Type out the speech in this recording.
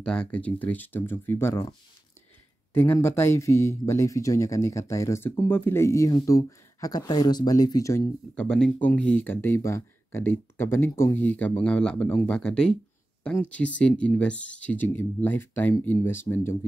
Ta ka jingtrei shitom jong phi baroh. Te ngan batai phi balei phi join ïa kane ka Tyros. Te kumba phi la ïohi hangto ha ka Tyros balei phi join, kaba nyngkong hi ka dei ba, ka dei kaba nyngkong hi kaba nga lah ban ong ba ka dei tang shisien invest shi jingim, lifetime investment jong phi.